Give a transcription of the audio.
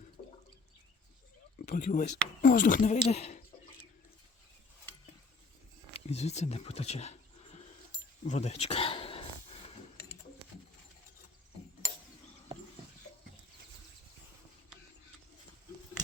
Поки весь воздух не вийде. І звідси не потече водичка.